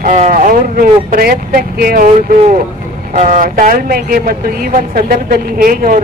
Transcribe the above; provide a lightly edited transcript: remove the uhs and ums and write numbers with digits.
ಅವ್ರ ಪ್ರಯತ್ನಕ್ಕೆ, ಅವ್ರದ್ದು ತಾಳ್ಮೆಗೆ ಮತ್ತು ಈ ಒಂದು ಸಂದರ್ಭದಲ್ಲಿ ಹೇಗೆ ಅವರು.